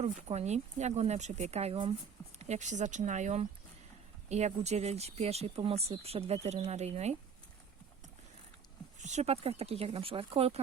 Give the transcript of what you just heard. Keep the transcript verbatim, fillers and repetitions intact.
Chorób koni, jak one przebiegają, jak się zaczynają i jak udzielić pierwszej pomocy przedweterynaryjnej. W przypadkach takich jak na przykład kolka.